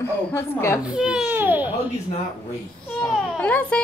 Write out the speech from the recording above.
Let's Oh, come go. on with this shit. Hug is not rape. Stop it. I'm not saying.